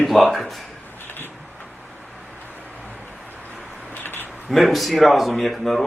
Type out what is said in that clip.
Плакати. Ми усі разом, як народ.